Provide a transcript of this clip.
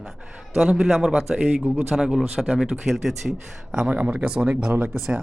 তো আলহামদুলিল্লাহ আমার বাচ্চা এই গুগু ছানাগুলোর সাথে আমি একটু খেলতেছি, আমার কাছে অনেক ভালো লাগতেছে।